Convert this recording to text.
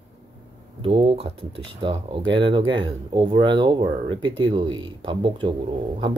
도 같은 뜻이다. Again and again, over and over, repeatedly, 반복적으로. 한.